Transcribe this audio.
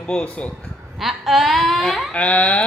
બહુ શોખ. આ. આ.